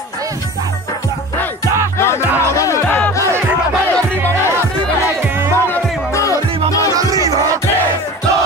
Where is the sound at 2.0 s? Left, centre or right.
Left.